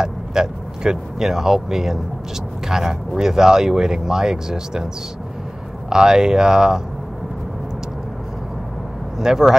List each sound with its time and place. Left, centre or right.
0.0 s speech: centre
5.9 s speech: centre
9.2 s speech: centre